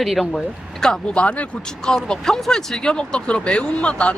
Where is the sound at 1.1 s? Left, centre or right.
Left.